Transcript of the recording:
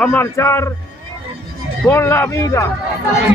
A marchar con la vida.